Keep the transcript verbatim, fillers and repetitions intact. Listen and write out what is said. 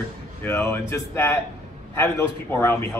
You know, and just that having those people around me helped.